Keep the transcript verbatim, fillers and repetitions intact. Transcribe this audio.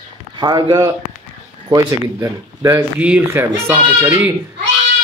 حاجة كويسة جدا. ده جيل خامس، صاحبه شاريه.